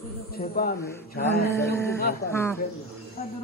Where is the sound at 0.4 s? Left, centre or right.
Left.